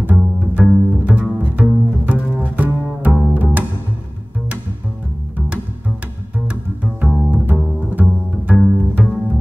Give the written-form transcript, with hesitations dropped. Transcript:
(no speech)